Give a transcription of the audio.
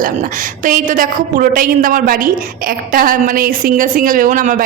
না। তো এই তো দেখো পুরোটাই কিন্তু আমার বাড়ি, একটা মানে সিঙ্গেল সিঙ্গেল ভেবো না আমার।